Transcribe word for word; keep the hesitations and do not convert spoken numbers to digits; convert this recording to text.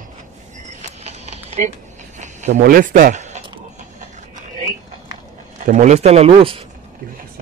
¿Te molesta? ¿Te molesta la luz?